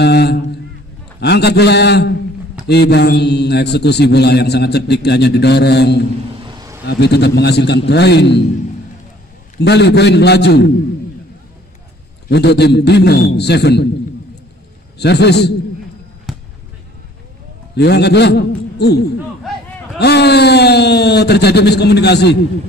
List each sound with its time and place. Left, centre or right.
0.0 s a sound: left
1.2 s a man's voice: left
6.4 s a sound: centre
6.9 s a man's voice: left
9.6 s a man's voice: left
12.3 s a man's voice: left
15.0 s a man's voice: left
16.3 s basketball bounce: centre
17.7 s a man's voice: left